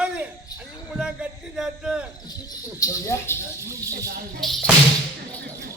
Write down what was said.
கட்டி.